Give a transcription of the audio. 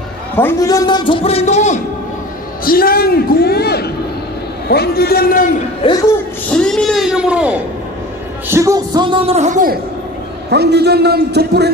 광주전남 촛불행동은 지난 9월 광주전남 애국 시민의 이름으로 시국선언을 하고 광주전남 촛불행동.